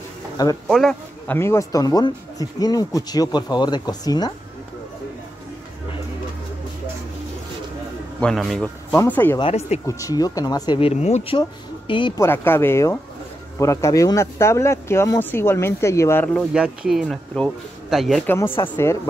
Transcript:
A ver, hola, amigo Stonebone, si tiene un cuchillo, por favor, de cocina. Bueno, amigos, vamos a llevar este cuchillo que nos va a servir mucho. Y por acá veo una tabla que vamos igualmente a llevarlo, ya que nuestro taller que vamos a hacer.